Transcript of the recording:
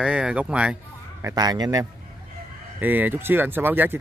Cái gốc mai mai tàn nha anh em. Thì chút xíu anh sẽ báo giá chi.